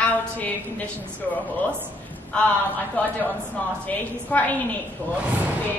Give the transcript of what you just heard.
How to condition score a horse. I thought I'd do it on Smarty. He's quite a unique horse.